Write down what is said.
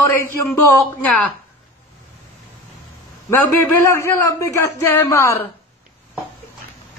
Orange yung buhok niya. Nagbibilang siya ng bigas, Jemar.